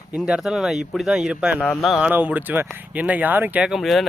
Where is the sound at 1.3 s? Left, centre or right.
Right.